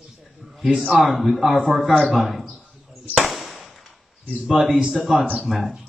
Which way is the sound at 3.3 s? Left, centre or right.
Centre.